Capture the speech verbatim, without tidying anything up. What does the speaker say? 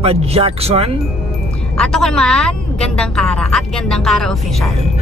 Pa Jackson. At ako naman, Gandang Kara at Gandang Kara Official.